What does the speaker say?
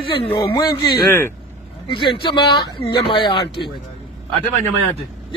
Nze nnywa omwenge. Nze ntema nnyama ya nte. Atema nyama ya nte.